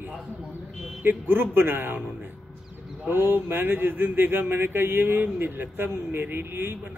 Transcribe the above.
एक ग्रुप बनाया उन्होंने। तो मैंने जिस दिन देखा, मैंने कहा ये भी लगता मेरे लिए ही बना।